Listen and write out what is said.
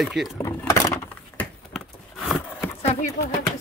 Like it. Some people have to.